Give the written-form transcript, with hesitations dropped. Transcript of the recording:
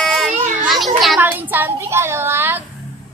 Paling cantik adalah.